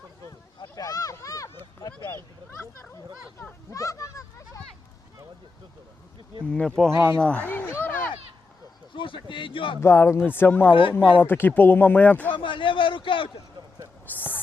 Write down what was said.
Непогана Шушик не идет. Дарниця мала такий полумомент. Рома, левая рука у тебя.